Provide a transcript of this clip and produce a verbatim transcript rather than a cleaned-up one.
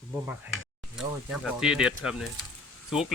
บ่มักให้เดี๋ยวจับ ครับที่เด็ดครับนี่สุก